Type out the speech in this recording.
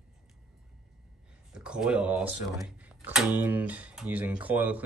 The coil also I cleaned using coil